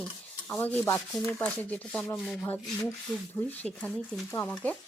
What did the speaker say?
আমাকে এই বাথরুমের পাশে যেটাতে আমরা মুখ টুখ ধুই, সেখানেই কিন্তু আমাকে।